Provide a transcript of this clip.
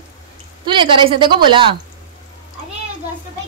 तुले करायचं ते को बोला. अरे 10 रुपये.